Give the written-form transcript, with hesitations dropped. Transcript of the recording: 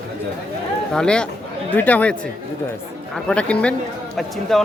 তাহলে দুইটা হয়েছে। দুটো আছে। আর কয়টা কিনবেন? আর চিন্তা।